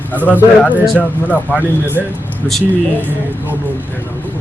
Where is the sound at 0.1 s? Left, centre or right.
Left.